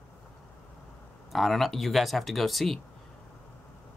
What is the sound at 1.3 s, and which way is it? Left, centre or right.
Speech, centre.